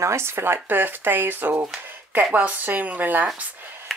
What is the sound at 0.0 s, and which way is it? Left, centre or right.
Speech, right.